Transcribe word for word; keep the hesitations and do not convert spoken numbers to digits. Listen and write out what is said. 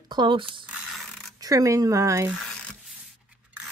Close, trimming my